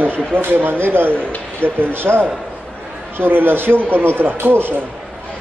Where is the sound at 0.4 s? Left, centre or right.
Right.